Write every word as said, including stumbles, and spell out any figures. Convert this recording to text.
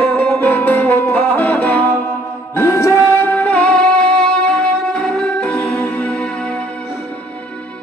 오면 무엇하나 이제.